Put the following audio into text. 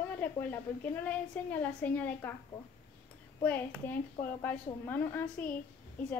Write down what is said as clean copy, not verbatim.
Me recuerda, ¿por qué no les enseño la seña de casco? Pues tienen que colocar sus manos así y se